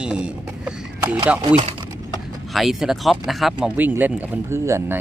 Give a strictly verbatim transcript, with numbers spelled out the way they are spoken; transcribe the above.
คือเจ้าอุ้ย ไทรเซราทอปส์นะครับ มาวิ่งเล่นกับเพื่อนๆใน